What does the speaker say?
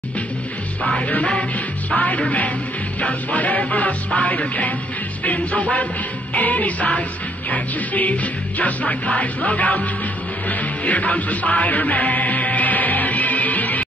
Spider-Man, Spider-Man, does whatever a spider can. Spins a web any size, catches thieves just like flies. Look out, here comes the Spider-Man.